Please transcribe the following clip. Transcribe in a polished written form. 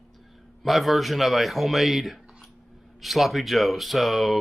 My version of a homemade Sloppy Joe. So